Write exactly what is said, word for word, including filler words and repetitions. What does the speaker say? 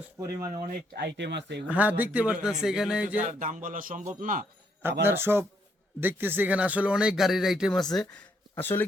পরিমাণে অনেক আইটেম আছে এগুলো তো আর হ্যাঁ, দেখতে ভিডিও- পারতেছি এখানে এই যে- ভিডিওতে তো আর দাম বলা সম্ভব না। আপনার সব দেখতেছি এখানে আসলে অনেক গাড়ির আইটেম আছে আসলে।